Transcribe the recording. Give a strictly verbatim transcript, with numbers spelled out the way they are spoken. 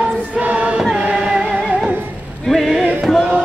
With